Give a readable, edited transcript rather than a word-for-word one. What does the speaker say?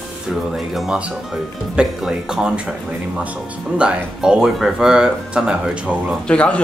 Through 你嘅 muscle 去逼你 contract 你啲 muscles。咁但係我會 prefer 真係去操咯。最搞笑。